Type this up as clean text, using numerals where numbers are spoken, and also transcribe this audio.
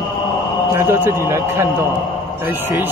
来到这里来看到，来学习。